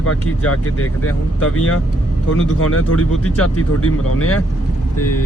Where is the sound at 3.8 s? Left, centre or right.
Left.